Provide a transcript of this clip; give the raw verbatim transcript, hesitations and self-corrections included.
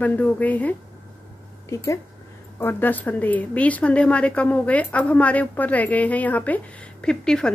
बंद हो गए हैं, ठीक है, और दस फंदे ये बीस फंदे हमारे कम हो गए। अब हमारे ऊपर रह गए हैं यहाँ पे फिफ्टी फंदे।